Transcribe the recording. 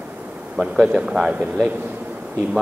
มันก็จะกลายเป็นเลขที่